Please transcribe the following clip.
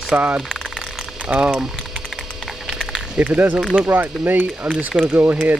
Side. If it doesn't look right to me, I'm just going to go ahead